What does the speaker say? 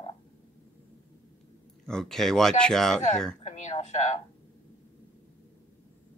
Okay, watch out Guys, this is a here. Communal show.